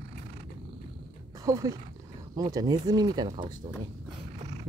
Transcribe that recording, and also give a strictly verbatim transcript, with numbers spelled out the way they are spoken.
かわいい。ももちゃんネズミみたいな顔しとうね。